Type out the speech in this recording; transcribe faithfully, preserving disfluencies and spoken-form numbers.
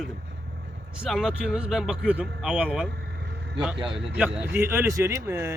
Siz anlatıyorsunuz, ben bakıyordum aval aval. Yok ya, öyle değil Yok ya. Öyle söyleyeyim.